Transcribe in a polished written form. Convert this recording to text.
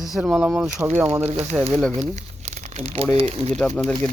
এসের মালামাল সবই আমাদের কাছে অ্যাভেলেবেল। এরপরে যেটা আপনাদেরকে।